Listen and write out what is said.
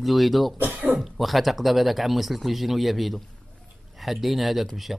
له يدو واخا تقضى هذاك عمو سلك الجنويه في يدو، حدينا هذاك مشى.